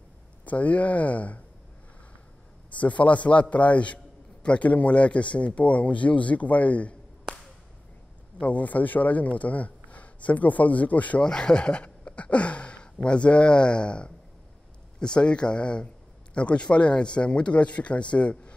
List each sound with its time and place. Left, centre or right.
0.5 s speech: left
2.7 s a man's voice: left
8.4 s speech: left
11.2 s a man's voice: centre